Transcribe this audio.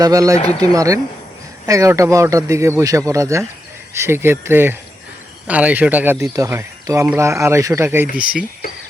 বেলায় যদি মারেন 11টা 12টার দিকে বসে পড়া যায়, সেক্ষেত্রে 250 টাকা দিতে হয়। তো আমরা 250 টাকাই দিছি।